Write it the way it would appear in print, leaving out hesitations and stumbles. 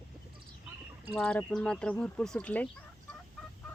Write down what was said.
वारं पण मात्र भरपूर सुटले.